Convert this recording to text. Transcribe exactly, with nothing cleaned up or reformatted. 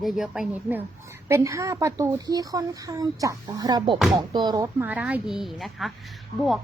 เยอะๆไปนิดนึง เป็น ห้า ประตูที่ค่อนข้างจัดระบบของตัวรถมาได้ดีนะคะ บวก